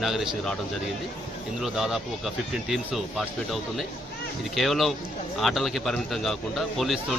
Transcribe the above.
Inauguration రావడం జరిగింది. ఇందులో దాదాపు ఒక 15 టీమ్స్ పార్టిసిపేట్ అవుతున్నాయి. ఇది కేవలం ఆటలకి పరిమితం కాకుండా పోలీసుతో.